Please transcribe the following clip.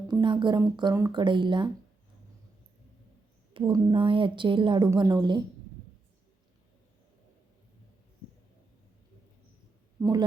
पुन्हा गरम करून कढईला पूर्ण याचे लाडू बनवले.